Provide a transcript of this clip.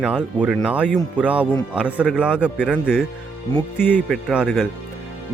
ஒரு நாயும் புறாவும் அரசர்களாக பிறந்து முக்தியை பெற்றார்கள்.